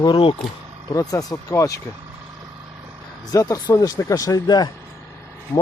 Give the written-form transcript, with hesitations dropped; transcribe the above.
Року. Процес откачки. Взяток соняшника ще йде.